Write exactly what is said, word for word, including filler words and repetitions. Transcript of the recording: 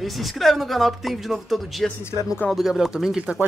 E se inscreve no canal, porque tem vídeo novo todo dia. Se inscreve no canal do Gabriel também, que ele tá quase